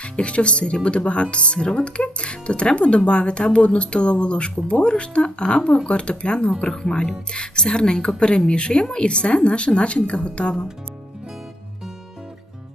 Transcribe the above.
Якщо в сирі буде багато сироватки, то треба додати або 1 столову ложку борошна, або картопляного крохмалю. Все гарненько перемішуємо і все, наша начинка готова.